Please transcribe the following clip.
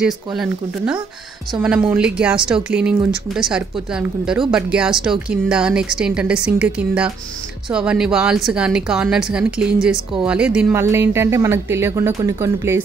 చేసుకోవాలనుకుంటున్నా. So మనం only gas stove cleaning ఉంచుకుంటే సరిపోతుంది అనుకుంటారు, but gas stove కింద, నెక్స్ట్ ఏంటంటే సింక్ కింద, సో అవన్నీ వాల్స్ కానీ కార్నర్స్ కానీ క్లీన్ చేసుకోవాలి. దీనివల్ల ఏంటంటే మనకు తెలియకుండా కొన్ని కొన్ని ప్లేస్.